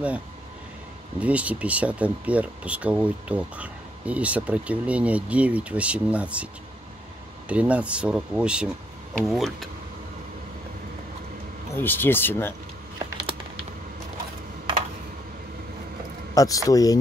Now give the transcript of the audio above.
250 ампер пусковой ток. И сопротивление 9,18, 13,48 вольт. Естественно, отстоя.